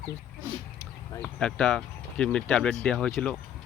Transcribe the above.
একটা কৃমির ট্যাবলেট দেওয়া হয়েছিল।